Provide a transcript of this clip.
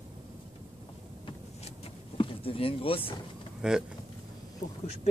Pour qu'elle devienne grosse. Ouais. Pour que je